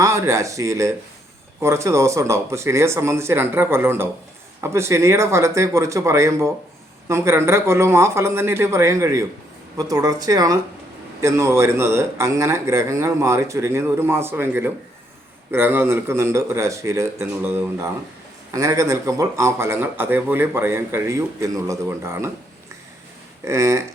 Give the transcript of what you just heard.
ആ ഒരു രാശിയിൽ കുറച്ച് ദിവസം ഉണ്ടാവും. ഇപ്പോൾ ശനിയെ സംബന്ധിച്ച് 2.5 കൊല്ലം ഉണ്ടാവും. അപ്പോൾ ശനിയുടെ ഫലത്തെക്കുറിച്ച് പറയുമ്പോൾ നമുക്ക് 2.5 കൊല്ലവും ആ ഫലം തന്നെയല്ലേ പറയാൻ കഴിയും. അപ്പോൾ തുടർച്ചയാണ് എന്ന് വരുന്നത്. അങ്ങനെ ഗ്രഹങ്ങൾ മാറി ചുരുങ്ങിയത് ഒരു മാസമെങ്കിലും ഗ്രഹങ്ങൾ നിൽക്കുന്നുണ്ട് ഒരു രാശിയിൽ എന്നുള്ളത് കൊണ്ടാണ്. അങ്ങനെയൊക്കെ നിൽക്കുമ്പോൾ ആ ഫലങ്ങൾ അതേപോലെ പറയാൻ കഴിയൂ എന്നുള്ളത് കൊണ്ടാണ്.